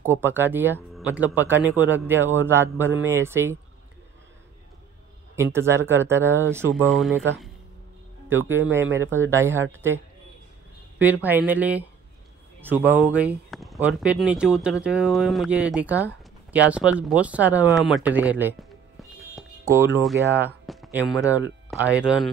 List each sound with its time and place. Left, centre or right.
0.0 s speech: centre
5.3 s speech: centre
8.3 s speech: centre
11.2 s speech: centre
17.7 s music: centre
20.4 s a sound: centre
22.0 s speech: centre